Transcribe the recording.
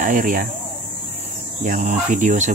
Air ya. Yang video.